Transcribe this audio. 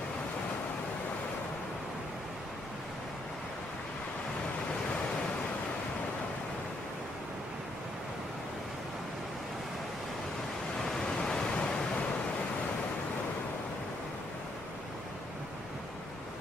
(no speech)